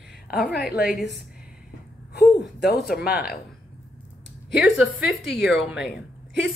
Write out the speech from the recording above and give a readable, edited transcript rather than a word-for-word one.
All right, ladies. Whew, those are mild. Here's a 50-year-old man. He